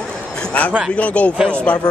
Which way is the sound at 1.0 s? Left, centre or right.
Left.